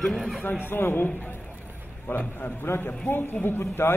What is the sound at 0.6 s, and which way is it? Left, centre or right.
Speech, left.